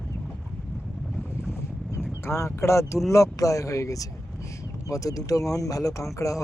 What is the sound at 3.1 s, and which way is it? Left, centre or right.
Speech, left.